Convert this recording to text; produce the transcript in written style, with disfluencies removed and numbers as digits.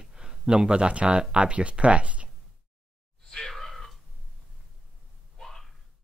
number that I've just pressed. 0, 1.